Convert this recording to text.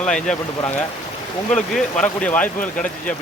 நல்லா என்ஜாய் பண்ணிட்டு போகிறாங்க. உங்களுக்கு வரக்கூடிய வாய்ப்புகள் கிடச்சிச்சு.